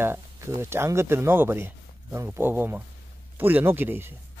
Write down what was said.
그 짠 것들은 녹아버려요. 그런 거 뽑아보면 뿌리가 녹게 돼 있어요.